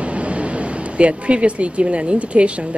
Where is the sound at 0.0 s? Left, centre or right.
Right.